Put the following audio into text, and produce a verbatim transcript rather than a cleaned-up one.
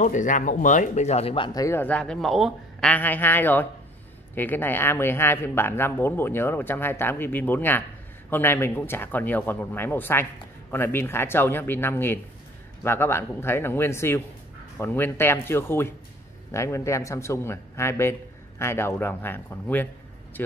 Để ra mẫu mới. Bây giờ thì bạn thấy là ra cái mẫu A hai hai rồi. Thì cái này A mười hai phiên bản RAM bốn bộ nhớ là một trăm hai mươi tám gi bi, pin bốn ngàn. Hôm nay mình cũng chả còn nhiều, còn một máy màu xanh. Con này pin khá trâu nhá, pin năm nghìn. Và các bạn cũng thấy là nguyên siêu, còn nguyên tem chưa khui. Đấy, nguyên tem Samsung này, hai bên, hai đầu đàng hoàng còn nguyên.